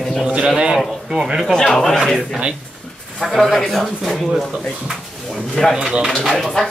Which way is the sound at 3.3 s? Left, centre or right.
Centre.